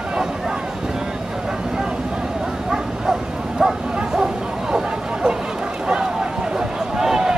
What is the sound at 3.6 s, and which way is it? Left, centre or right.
Bow-wow, centre.